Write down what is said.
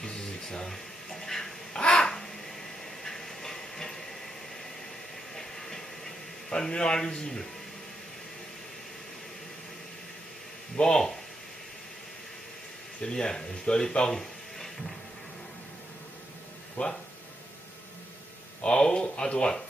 Qu'est-ce que c'est que ça? Ah! Pas de mur invisible. Bon. C'est bien, je dois aller par où? Quoi? En haut, à droite.